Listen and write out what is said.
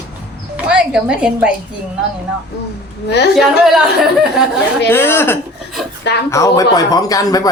ไม่ก็ไม่เห็นใบจริงเนาะนี่เนาะ เขียนไว้แล้ว เขียนไว้แล้ว สามตัว เอาไปปล่อยพร้อมกันไปปล่อย